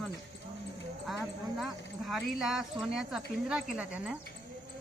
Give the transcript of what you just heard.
पुन्हा घारीला सोन्याचा पिंजरा केला त्यानं.